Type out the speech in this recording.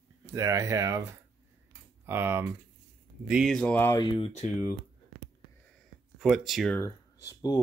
that I have. These allow you to put your spool.